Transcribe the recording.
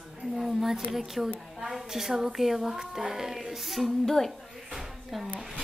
もうマジで今日時差ボケやばくてしんどい。でも。